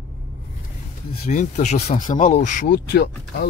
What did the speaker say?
Izvinite što sam se malo ušutio, ali